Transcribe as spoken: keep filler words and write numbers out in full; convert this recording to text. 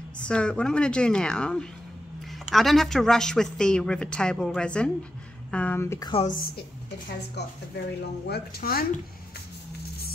So what I'm going to do now, I don't have to rush with the river table resin um, because it, it has got a very long work time.